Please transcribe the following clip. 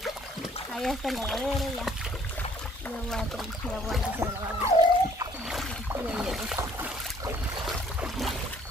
Ahí está el lavadero, ya. Ya voy a empezar a lavar. Ya llegué.